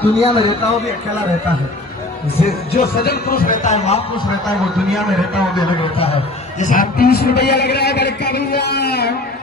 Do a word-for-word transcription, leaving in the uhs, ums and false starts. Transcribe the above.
दुनिया में रहता हो भी अकेला रहता है। जो सजन पुरुष रहता है, महापुरुष रहता है, वो दुनिया में रहता है वो भी अलग रहता है। जैसे तीस रुपया लग रहा है बड़का भैया।